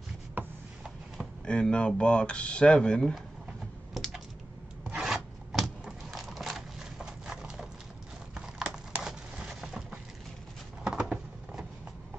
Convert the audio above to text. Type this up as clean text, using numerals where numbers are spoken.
And now box 7.